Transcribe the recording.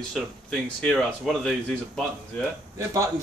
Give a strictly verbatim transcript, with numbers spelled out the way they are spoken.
Sort of things here are. So what are these? These are buttons, yeah? They're buttons.